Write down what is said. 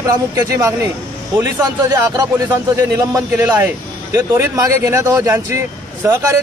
प्रामुख्याची मागणी, पोलिसांचं जे 11 पोलिसांचं जे निलंबन केलेलं आहे ते त्वरित मागे घेण्यात यावं. ज्यांची सहकार्य.